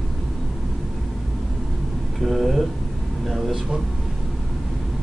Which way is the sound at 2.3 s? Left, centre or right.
Centre.